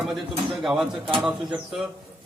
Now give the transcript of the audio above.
मध्ये तुमचं गव्हाचं कार्ड असू शकतं.